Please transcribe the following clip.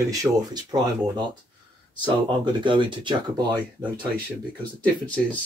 Really sure if it's prime or not, so I'm going to go into Jacobi notation because the difference is